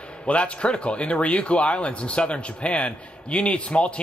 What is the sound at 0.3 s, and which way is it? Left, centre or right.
Speech, left.